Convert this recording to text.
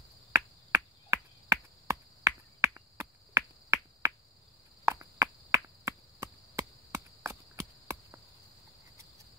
(no speech)